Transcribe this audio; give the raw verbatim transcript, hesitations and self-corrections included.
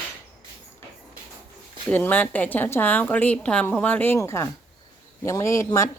ตื่นมาแต่เช้าๆก็รีบทำเพราะว่าเร่งค่ะ ยังไม่ได้มัด